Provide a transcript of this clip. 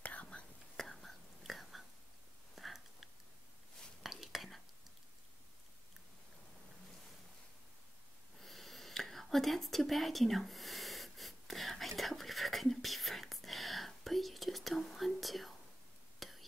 Come on, come on, come on. Are you gonna? Well, that's too bad, you know. I thought we were gonna be friends, but you just don't want to, do you?